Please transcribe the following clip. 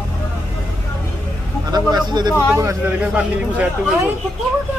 Ada aku kasih jadi, aku kasih jadi kan mati ibu satu.